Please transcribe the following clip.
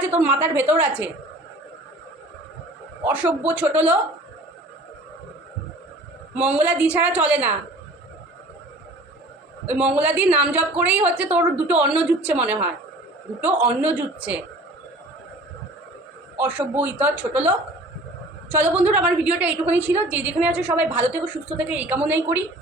তোর মাথার ভেতর আছে। অসভ্য ছোট লোক। মঙ্গলা দি ছাড়া চলে না। ওই মঙ্গলাদি নাম জপ করেই হচ্ছে তোর দুটো অন্ন জুটছে মনে হয়, দুটো অন্ন জুটছে। অসভ্য ইতর ছোট লোক। চলো বন্ধুরা, আমার ভিডিওটা এইটুকুনি ছিল। যে যেখানে আছে সবাই ভালো থেকো, সুস্থ থেকে, এই কামনাই করি।